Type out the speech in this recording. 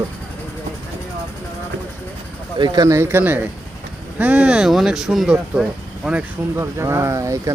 এখানে এখানে হ্যাঁ, অনেক সুন্দর তো, অনেক সুন্দর জায়গা। হ্যাঁ, এখানে।